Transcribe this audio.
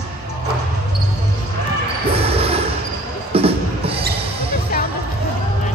(no speech)